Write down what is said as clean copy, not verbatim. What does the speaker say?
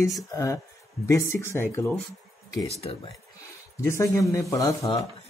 Is a basic cycle of gas turbine. जैसा कि हमने पढ़ा था।